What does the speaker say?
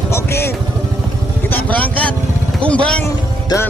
Oke, kita berangkat tumbang dan.